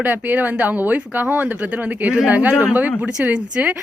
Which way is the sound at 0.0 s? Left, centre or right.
Right.